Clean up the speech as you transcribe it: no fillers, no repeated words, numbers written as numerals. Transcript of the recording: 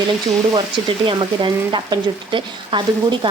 ചൂട് കുറച്ചിട്ടിട്ട് നമുക്ക് രണ്ടപ്പം ചുട്ടിട്ട് അതും കൂടി.